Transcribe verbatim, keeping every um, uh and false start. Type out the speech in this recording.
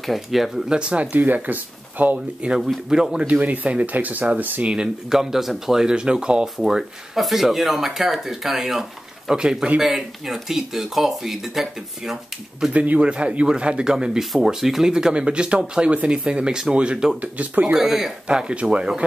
Okay, yeah, but let's not do that because Paul, you know, we, we don't want to do anything that takes us out of the scene, and gum doesn't play. There's no call for it. So- I figured, you know, my character is kind of, you know, Okay, but he, bad, you know, teeth, the coffee, detective, you know. But then you would have had you would have had the gum in before, so you can leave the gum in, but just don't play with anything that makes noise, or don't just put your other Okay, yeah, yeah. package away. Okay.